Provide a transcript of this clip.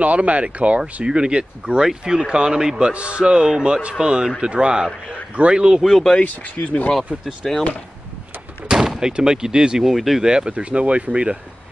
Automatic car, so you're going to get great fuel economy, but so much fun to drive. Great little wheelbase. Excuse me while I put this down. Hate to make you dizzy when we do that, but there's no way for me to